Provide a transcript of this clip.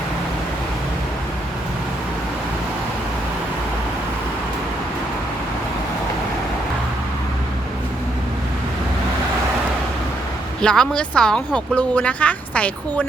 ล้อมือ2 6รูนะคะ ใส่คู่